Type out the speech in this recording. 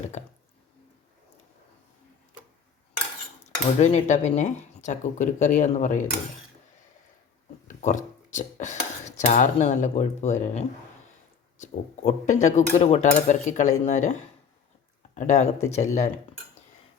എടുക്കാം. മുഴുവനിട്ടാൽ പിന്നെ ചക്കക്കുരുക്കറിയാന്ന് പറയുമല്ലോ. കുറച്ച് ചാറിന് നല്ല കൊഴുപ്പ് വരാനും, ഒട്ടും ചക്കക്കുരു കൂട്ടാതെ പെറുക്കി കളയുന്നവരുടെ അകത്ത് ചെല്ലാനും.